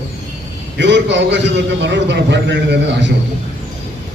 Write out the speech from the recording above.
ఎవరికి అవకాశం దొరికితే మనోడు మన పార్టీ అనేది ఆశ ఉంటుంది.